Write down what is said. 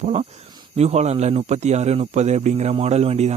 போகலாம். நியூ ஹாலாண்டில் 3630 அப்படிங்கிற மாடல் வண்டி தான்.